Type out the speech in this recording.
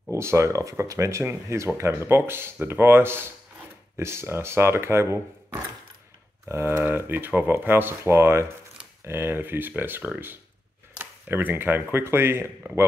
Also, I forgot to mention, here's what came in the box: the device, this SATA cable, the 12 volt power supply, and a few spare screws. Everything came quickly, well.